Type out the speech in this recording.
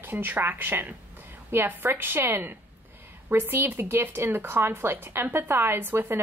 Contraction. We have friction. Receive the gift in the conflict. Empathize with an